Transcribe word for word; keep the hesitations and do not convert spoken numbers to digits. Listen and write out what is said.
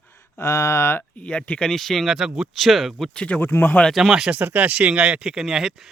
अ, या ठिकाणी शेंगाचा गुच्छ, गुच्छच्या गुच्छ, मवाळाच्या माशासारखा शेंगा या ठिकाणी आहेत.